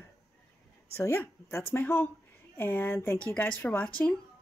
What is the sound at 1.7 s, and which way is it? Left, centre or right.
Speech, left.